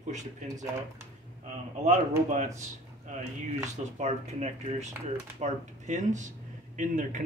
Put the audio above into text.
Push the pins out. A lot of robots use those barbed connectors or barbed pins in their